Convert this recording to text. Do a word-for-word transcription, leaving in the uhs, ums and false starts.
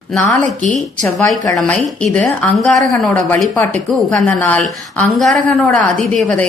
நாளைக்கு செவ்வாய்க்கிழமை. இது அங்காரகனோட வழிபாட்டுக்கு உகந்த நாள். அங்காரகனோட அதிதேவதை.